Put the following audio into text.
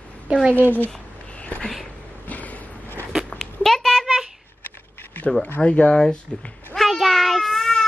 Coba Daddy. Coba, hi guys gitu. Hi guys.